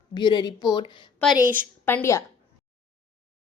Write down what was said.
Bureau report, Paresh Pandya.